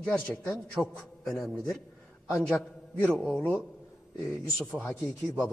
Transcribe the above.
Gerçekten çok önemlidir. Ancak bir oğlu Yusuf'u hakiki baba.